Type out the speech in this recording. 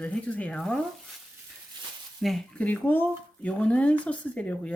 해주세요. 네, 그리고 요거는 소스 재료고요.